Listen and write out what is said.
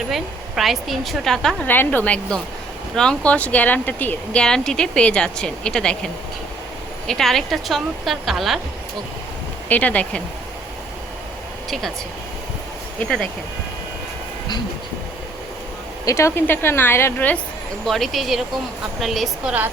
পারবেন। প্রাইস 300 টাকা, র্যান্ডম একদম রং কস গ্যারান্টিতে পেয়ে যাচ্ছেন। এটা দেখেন, এটা আরেকটা চমৎকার কালার। এটা দেখেন, ঠিক আছে। এটা দেখেন, এটাও কিন্তু একটা নায়রা ড্রেস, বডিতে যেরকম আপনার লেস করা।